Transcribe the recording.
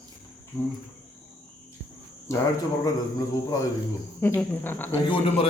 ഞാൻ അടിച്ച പൊറോട്ട പിന്നെ സൂപ്പറായിരിക്കുന്നു. എനിക്ക് കുറ്റം പറയാൻ.